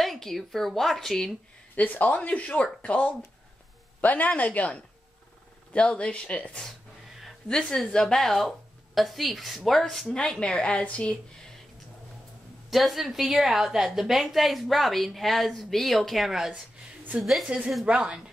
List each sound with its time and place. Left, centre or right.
0.0 s a woman's voice: centre
1.8 s speech: centre
12.6 s a woman's voice: centre
17.8 s speech: centre